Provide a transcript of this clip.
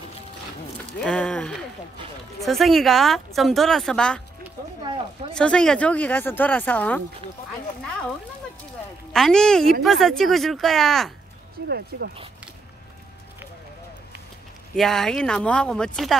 아, 소성이가 좀 돌아서 봐. 소성이가 저기 가서 돌아서. 아니, 나 없는 거 찍어야지. 아니, 이뻐서 찍어줄 거야. 찍어요, 찍어. 야, 이 나무하고 멋지다.